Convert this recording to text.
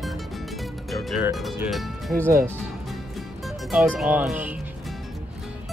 Yo, Garrett, what's good? Who's this? Oh, it's Ansh.